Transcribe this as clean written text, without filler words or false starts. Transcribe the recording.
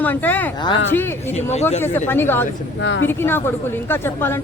అంటే ఛీ, ఇది మొగోడు చేసే పని కాదు, పిరికి నా కొడుకులు. ఇంకా చెప్పాలంటే.